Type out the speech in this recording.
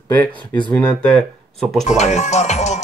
П, извинете, со поштовање.